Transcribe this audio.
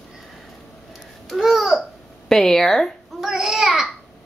Bear.